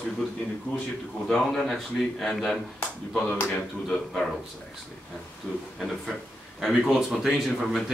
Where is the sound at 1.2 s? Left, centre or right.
Centre.